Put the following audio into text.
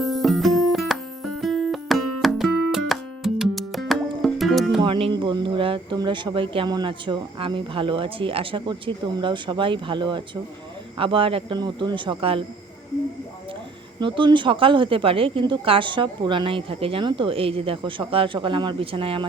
Good morning বন্ধুরা, তোমরা সবাই কেমন আছো? আমি ভালো আছি, আশা করছি তোমরাও সবাই ভালো আছো। আবার একটা নতুন সকাল, নতুন সকাল হতে পারে, কিন্তু কাজ সব পুরানাই থাকে, জানো তো। এই যে দেখো, সকাল সকাল আমার বিছানায় আমার